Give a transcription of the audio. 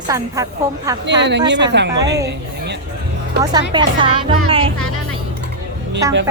สั่งผักพงผัก นี่อย่างงี้ไม่สั่งหมด ไป อย่างเงี้ย เอาสั่งแปะซาแล้วไง มี สั่ง